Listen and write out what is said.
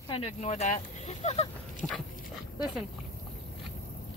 Trying to ignore that. Listen.